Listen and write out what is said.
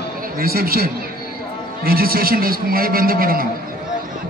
Reception registration ഡെസ്കുമായി ബന്ധപ്പെടണം.